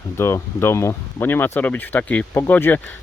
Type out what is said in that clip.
do domu, bo nie ma co robić w takiej pogodzie.